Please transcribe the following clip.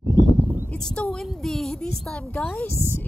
It's too windy this time, guys.